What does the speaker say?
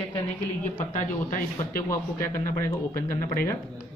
Check करने के लिए ये पत्ता जो होता है, इस पत्ते को आपको क्या करना पड़ेगा, ओपन करना पड़ेगा।